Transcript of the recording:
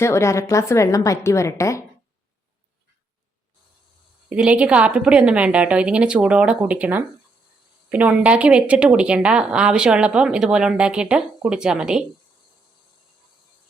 ഒരു അര ഗ്ലാസ് വെള്ളം പറ്റി വരട്ടെ. ഇതിലേക്ക് കാപ്പിപ്പൊടി ഒന്നും വേണ്ട കേട്ടോ, ഇതിങ്ങനെ ചൂടോടെ കുടിക്കണം. പിന്നെ ഉണ്ടാക്കി വെച്ചിട്ട് കുടിക്കണ്ട, ആവശ്യമുള്ളപ്പം ഇതുപോലെ ഉണ്ടാക്കിയിട്ട് കുടിച്ചാൽ മതി.